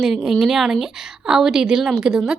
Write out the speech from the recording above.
എങ്ങനെയാണെങ്കിൽ ആ ഒരു രീതിയിൽ നമുക്കിതൊന്ന്